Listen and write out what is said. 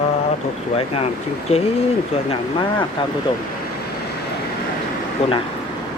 ໂທ້ สวยงามจริงๆ สวยงามมากท่านผู้ชม ພຸ້ນນະ.